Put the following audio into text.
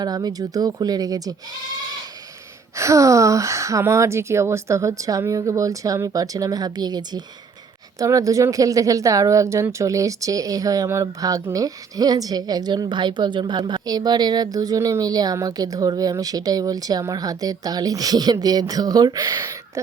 আর আমি জুতোও খুলে রেখেছি। আমার যে কী অবস্থা হচ্ছে, আমি ওকে বলছি আমি পারছি না, আমি হাঁপিয়ে গেছি। তো আমরা দুজন খেলতে খেলতে আরও একজন চলে এসছে, এ হয় আমার ভাগ্নে, ঠিক আছে, একজন ভাইপো একজন ভাই। এবার এরা দুজনে মিলে আমাকে ধরবে, আমি সেটাই বলছি, আমার হাতে তালি দিয়ে দিয়ে ধর।